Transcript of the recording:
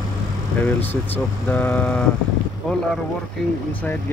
I will switch off the all are working inside.